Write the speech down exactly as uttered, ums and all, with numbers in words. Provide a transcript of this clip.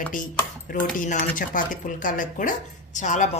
రోటీ, non, chapati, పుల్కాలకు కూడా చాలా బాగుంటుంది.